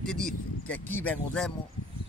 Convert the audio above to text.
Te dice que aquí vén o demo.